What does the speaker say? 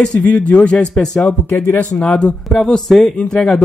Esse vídeo de hoje é especial porque é direcionado para você, entregador.